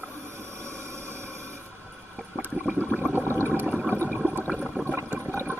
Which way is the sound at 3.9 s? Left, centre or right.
Left.